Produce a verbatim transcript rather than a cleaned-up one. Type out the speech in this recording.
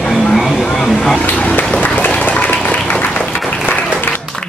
然后就帮你。